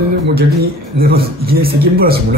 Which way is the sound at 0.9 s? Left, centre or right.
Right.